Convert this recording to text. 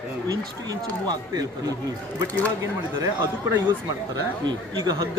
Inch to inch move ಆಗ್ತಾ ಇರ್ತದೆ. But ಇವಾಗ ಏನ್ ಮಾಡಿದ್ದಾರೆ, ಅದು ಕೂಡ ಯೂಸ್ ಮಾಡ್ತಾರೆ. ಈಗ ಹಗ್ಗ.